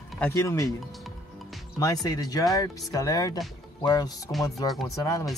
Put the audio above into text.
Aqui no meio, mais saída de ar, pisca-alerta, os comandos do ar-condicionado, mas